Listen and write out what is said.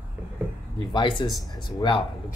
devices as well.